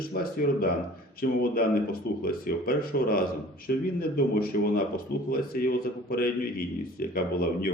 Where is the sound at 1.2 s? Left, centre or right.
Left.